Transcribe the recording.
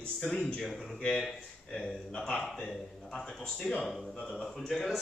Stringere quello che è la parte posteriore dove è andata ad appoggiare la